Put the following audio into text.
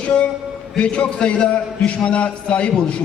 Ve çok sayıda düşmana sahip oluşumuz.